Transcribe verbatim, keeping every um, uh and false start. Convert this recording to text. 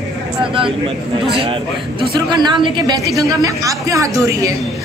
दूसरों का नाम लेके बहती गंगा में आप क्यों हाथ धो रही है?